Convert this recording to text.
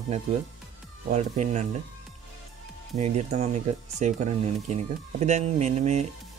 නැතුව ඔයාලට පෙන්වන්න මේ විදිහට තමයි මේක සේව් කරන්න ඕනේ කියන එක. අපි දැන් මෙන්න මේ